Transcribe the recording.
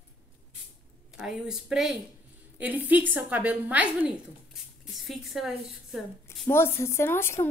Aí o spray, ele fixa o cabelo mais bonito. Fixa, vai fixando. Moça, você não acha que é